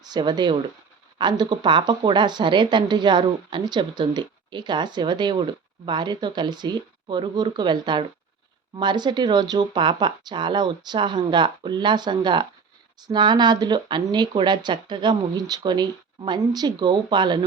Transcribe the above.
శివదేవుడు. అందుకు పాప కూడా సరే తండ్రి గారు అని చెబుతుంది. ఇక శివదేవుడు భార్యతో కలిసి పొరుగురుకు వెళ్తాడు. మరుసటి రోజు పాప చాలా ఉత్సాహంగా ఉల్లాసంగా స్నానాదులు అన్నీ కూడా చక్కగా ముగించుకొని మంచి గోవు పాలను.